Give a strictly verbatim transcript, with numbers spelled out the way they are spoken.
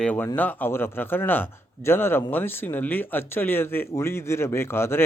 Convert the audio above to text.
ರೇವಣ್ಣ ಅವರ ಪ್ರಕರಣ ಜನರ ಮನಸ್ಸಿನಲ್ಲಿ ಅಚ್ಚಳಿಯದೆ ಉಳಿದಿರಬೇಕಾದರೆ.